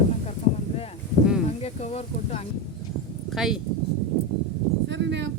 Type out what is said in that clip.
ಕರ್ಕೊಂಬಂದ್ರೆ ಹಂಗೆ ಕವರ್ ಕೊಟ್ಟು ಹಂಗೆ. ಕೈ. ಸರಿ.